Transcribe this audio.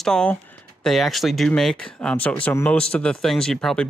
They actually do make, so most of the things you'd probably